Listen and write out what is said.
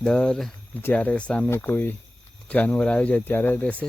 ડર જ્યારે સામે કોઈ જાનવર આવી જાય ત્યારે જ રહેશે.